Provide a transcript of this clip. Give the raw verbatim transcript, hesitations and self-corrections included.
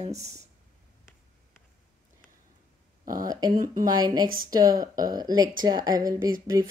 Uh, in my next uh, uh, lecture, I will be briefing.